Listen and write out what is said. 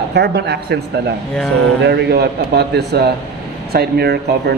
Carbon accents na lang. Yeah. So there we go. I bought this side mirror cover.